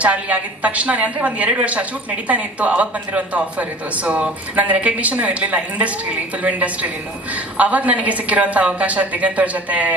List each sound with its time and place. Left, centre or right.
0.0 s a woman's voice: right
7.3 s a woman's voice: right